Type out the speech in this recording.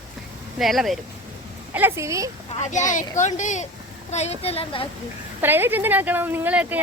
വില വരും അല്ല സിവി? ആദ്യം അക്കൗണ്ട് പ്രൈവറ്റ് എല്ലാം ഉണ്ടാക്കി. പ്രൈവറ്റ് എന്തിനാക്കണം? നിങ്ങളെയൊക്കെ.